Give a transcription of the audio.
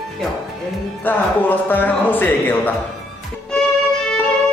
Joo, eli Tämähän kuulostaa ihan musiikilta.